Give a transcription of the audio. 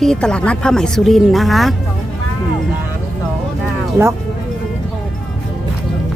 ที่ตลาดนัดผ้าไหมสุรินทร์นะคะ ล็อก